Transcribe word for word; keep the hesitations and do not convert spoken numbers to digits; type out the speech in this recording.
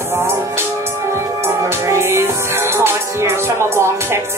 Long memories, long tears from a long Texas.